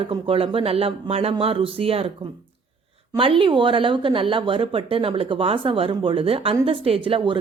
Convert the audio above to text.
இருக்கும் குழம்பு, நல்லா மணமாக ருசியாக இருக்கும். மல்லி ஓரளவுக்கு நல்லா வறுப்பட்டு நம்மளுக்கு வாசம் வரும் பொழுது அந்த ஸ்டேஜில் ஒரு